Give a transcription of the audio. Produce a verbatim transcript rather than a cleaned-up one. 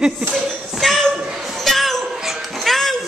No! No! No!